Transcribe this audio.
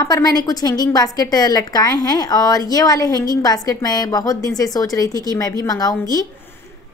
यहाँ पर मैंने कुछ हैंगिंग बास्केट लटकाए हैं और ये वाले हैंगिंग बास्केट मैं बहुत दिन से सोच रही थी कि मैं भी मंगाऊंगी।